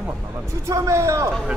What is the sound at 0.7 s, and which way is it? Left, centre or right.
Speech, right.